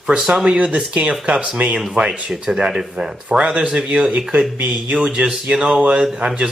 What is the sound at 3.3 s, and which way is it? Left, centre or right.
A man's voice, right.